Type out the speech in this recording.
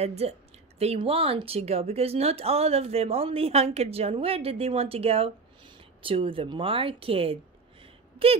They want to go? Because not all of them, only Uncle John. Where did they want to go? To the market. Did